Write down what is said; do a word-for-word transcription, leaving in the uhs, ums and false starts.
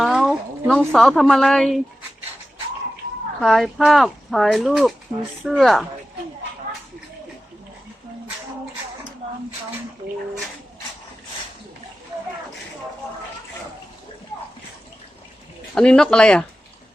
วน้องสาวทำอะไร ถ่ายภาพถ่ายรูปผีเสื้อ อันนี้นกอะไรอ่ะ